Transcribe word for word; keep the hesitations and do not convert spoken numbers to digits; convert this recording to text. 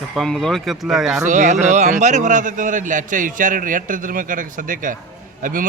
ಯಪ್ಪ ಮುದೋಳ್ ಕಿತ್ಲ ಯಾರು. ಅಲ್ಲೋ, ಅಂಬಾರಿ ಬರತೈತಿ ಅಂದ್ರೆ ಇಲ್ಲಿ ಅಚ್ಚ ವಿಚಾರ ಇಡ್ರಿ. ಎಟ್ರ ಇದ್ರ ಮೇಲೆ ಕರೆಕ್ಟ್ ಸದ್ಯಕ್ಕೆ ಅಭಿಮನ್ಯು.